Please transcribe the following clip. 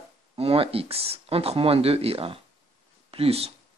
moins x entre moins 2 et 1 plus.